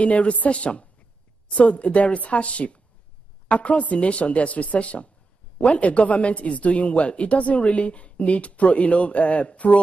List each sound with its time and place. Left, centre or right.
0.0 s speech: left